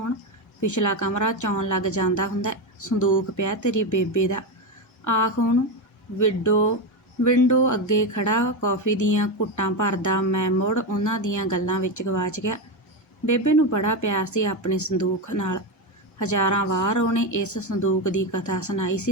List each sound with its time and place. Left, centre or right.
0.6 s speech: left